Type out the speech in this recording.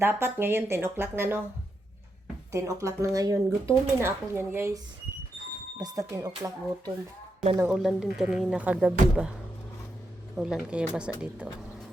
Dapat ngayon 10 o'clock na, no? 10 o'clock na ngayon. Gutomin na ako niyan, guys. Basta 10 o'clock gutom. Ulan ng ulan din kanina kagabi ba? Ulan kaya basa dito.